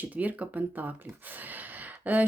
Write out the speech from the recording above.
Четвірка пентаклів.